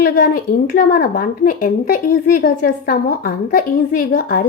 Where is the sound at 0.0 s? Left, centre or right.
Left.